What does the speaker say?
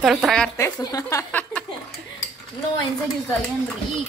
Pero tragarte eso. No, en serio, está bien rico.